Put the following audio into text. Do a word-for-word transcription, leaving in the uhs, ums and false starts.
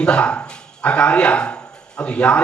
ಇಂತಹ ಆ ಕಾರ್ಯ ಅದು ಯಾರ.